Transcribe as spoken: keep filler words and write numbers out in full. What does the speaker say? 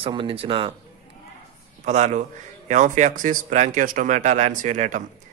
సంబంధించిన పదాలు యాంఫియాక్సిస్, బ్రాంకియోస్టోమాటా, లాన్సియోలేటమ్.